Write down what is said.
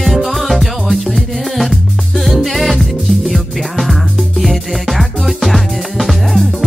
የቆንጆዎች ምድር፣ እንዴት ነች ኢትዮጵያ የደጋጎች አገር።